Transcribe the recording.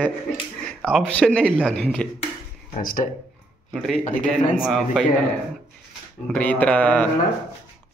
ಆಪ್ಷನ್ನೇ ಇಲ್ಲ ನಿಮಗೆ. ಅಷ್ಟೇ. ನೋಡ್ರಿ, ಇದೇ ನಮ್ಮ ಫೈನಲ್. ನೋಡ್ರಿ, ಈ ಥರ.